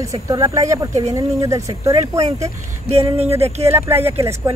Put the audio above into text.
El sector La Playa, porque vienen niños del sector El Puente, vienen niños de aquí de la playa, que la escuela.